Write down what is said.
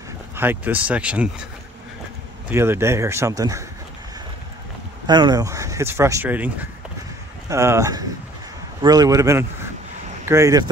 Hiked this section the other day or something. I don't know. It's frustrating. Really would have been great if